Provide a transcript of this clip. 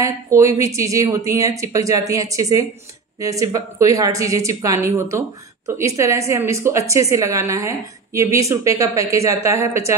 कोई भी चीज़ें होती हैं चिपक जाती हैं अच्छे से, जैसे कोई हार्ड चीज़ें चिपकानी हो तो इस तरह से हम इसको अच्छे से लगाना है। ये 20 रुपये का पैकेज आता है, 50।